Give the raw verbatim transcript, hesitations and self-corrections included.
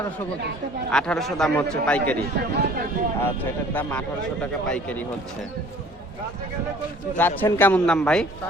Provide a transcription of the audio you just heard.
আঠারোশো দাম হচ্ছে পাইকারি। আচ্ছা, এটার দাম আঠারোশো টাকা পাইকারি হচ্ছে। চাচ্ছেন কেমন দাম ভাই?